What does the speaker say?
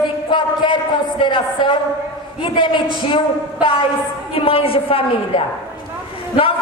Qualquer consideração e demitiu pais e mães de família. Nós